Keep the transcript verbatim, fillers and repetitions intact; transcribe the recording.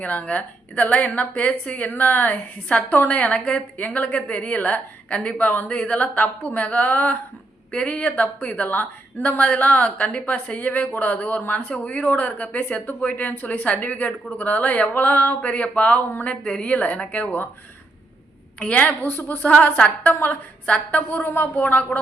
அப்படிங்கிறாங்க. இதெல்லாம் என்ன பேச்சு, என்ன சட்டம்னு எனக்கே எங்களுக்கே தெரியல. கண்டிப்பாக வந்து இதெல்லாம் தப்பு, மெகா பெரிய தப்பு இதெல்லாம். இந்த மாதிரிலாம் கண்டிப்பாக செய்யவே கூடாது. ஒரு மனுஷன் உயிரோடு இருக்கப்பே செத்து போயிட்டேன்னு சொல்லி சர்டிஃபிகேட் கொடுக்குறதெல்லாம் எவ்வளோ பெரிய பாவம்னே தெரியல எனக்கேவும். ஏன் புதுசு புதுசாக சட்டமெல்லாம் சட்டப்பூர்வமாக போனால் கூட.